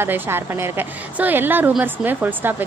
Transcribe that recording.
அதை ஷேர் பண்ணியிருக்கேன். ஸோ எல்லா ரூமர்ஸ்க்குமே ஃபுல் ஸ்டாப்.